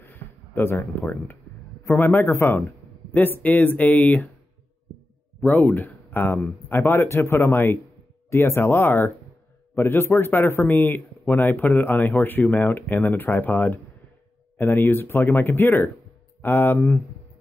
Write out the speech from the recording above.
Those aren't important. For my microphone, this is a Rode. I bought it to put on my DSLR, but it just works better for me when I put it on a horseshoe mount and then a tripod, and then I use it to plug in my computer.